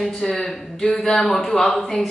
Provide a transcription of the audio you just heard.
To do them or do other things.